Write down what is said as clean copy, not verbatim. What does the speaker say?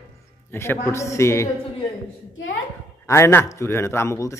এসব করছি। আরে না, চুরি হয় না, তোর আম্মু বলতে।